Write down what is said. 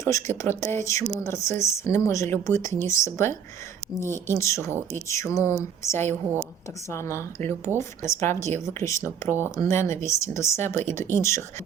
Трошки про те, чому нарцис не може любити ні себе, ні іншого, і чому вся його так звана любов насправді виключно про ненависть до себе і до інших.